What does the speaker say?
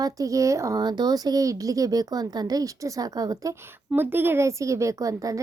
ಚಪಾತಿಗೆ, ದೋಸೆಗೆ, ಇಡ್ಲಿಗೆ ಬೇಕು ಅಂತಂದರೆ ಇಷ್ಟು ಸಾಕಾಗುತ್ತೆ. ಮುದ್ದೆಗೆ, ರೈಸಿಗೆ ಬೇಕು ಅಂತಂದರೆ.